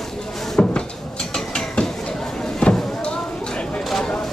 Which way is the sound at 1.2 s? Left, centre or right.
Centre.